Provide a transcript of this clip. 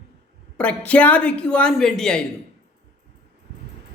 പ്രഖ്യാപിക്കുവാൻ വേണ്ടിയായിരുന്നു.